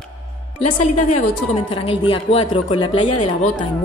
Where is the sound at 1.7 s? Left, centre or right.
Left.